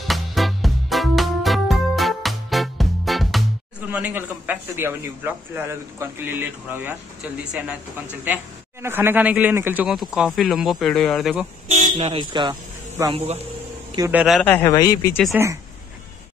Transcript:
Good morning, welcome back to the our new blog. फिलहाल अभी दुकान के लिए लेट हो रहा हूँ यार, जल्दी से ना दुकान चलते हैं। मैं ना खाना खाने के लिए निकल चुका हूँ, तो काफ़ी लंबा पेड़ है यार, देखो ना इसका बाम्बू का, क्यों डरा रहा है भाई पीछे से।